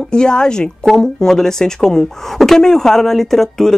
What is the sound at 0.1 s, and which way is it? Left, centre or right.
Speech, centre.